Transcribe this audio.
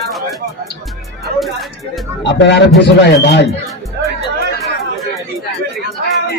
আপনারা আরো পিছনে ভাই।